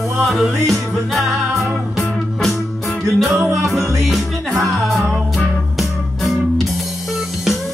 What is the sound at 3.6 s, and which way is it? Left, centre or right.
Music, centre.